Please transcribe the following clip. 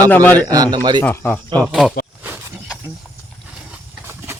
அந்த மாதிரி. அந்த மாதிரி. ஆ ஆ ஓ.